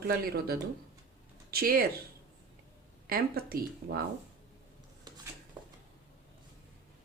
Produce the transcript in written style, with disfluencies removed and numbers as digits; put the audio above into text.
ಇರೋದದು. Chair, empathy, wow.